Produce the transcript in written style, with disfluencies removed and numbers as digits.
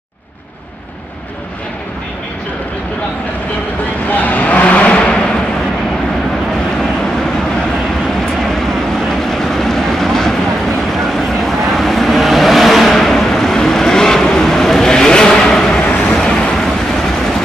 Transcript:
Your second C feature, just about set to go to the green flag.